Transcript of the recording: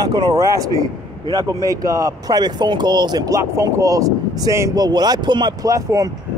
Not going to harass me. You're not going to make private phone calls and block phone calls saying, well, what I put my platform.